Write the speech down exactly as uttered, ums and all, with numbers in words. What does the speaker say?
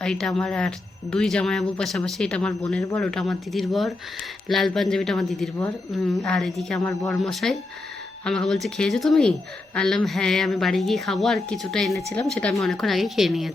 এটা আমার আর দুই জামাইবাবু পাশাপাশি, এটা আমার বোনের বর, ওটা আমার দিদির বর, লাল পাঞ্জাবিটা আমার দিদির বর। আর এদিকে আমার বর মশাই আমাকে বলছে খেয়েছো তুমি? আনলাম হ্যাঁ, আমি বাড়ি গিয়ে খাবো। আর কিছুটা এনেছিলাম, সেটা আমি অনেকক্ষণ আগে খেয়ে নিয়েছি।